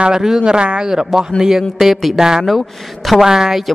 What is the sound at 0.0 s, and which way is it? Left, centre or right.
A man's voice, centre.